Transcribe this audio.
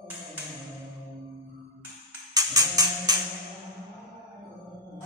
(no speech)